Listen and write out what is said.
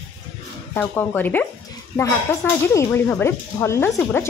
ତାକୁ କ'ଣ କରିବେ ନା, ହାତ ସାହାଯ୍ୟରେ ଏଇଭଳି ଭାବରେ ଭଲସେ ପୁରା।